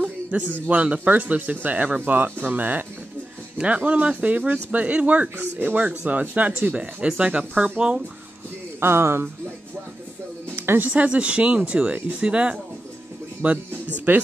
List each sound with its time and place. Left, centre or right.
0.0 s a man's voice: right
3.5 s speech: right
5.4 s speech: right
8.7 s speech: right
10.5 s music: right
10.9 s speech: right